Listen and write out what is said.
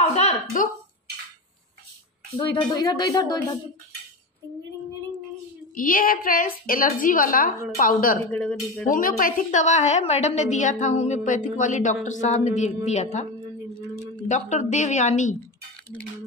Powder दो दो इधर, दो इधर, दो इधर, दो इधर। ये है फ्रेंड्स एलर्जी वाला पाउडर, होम्योपैथिक दवा है, मैडम ने दिया था, होम्योपैथिक वाली डॉक्टर साहब ने दिया था, डॉक्टर देवयानी।